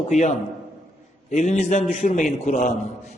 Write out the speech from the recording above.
Okuyan, elinizden düşürmeyin Kur'an'ı.